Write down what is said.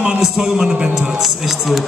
Man ist toll, wenn man eine Band hat. Ist echt so.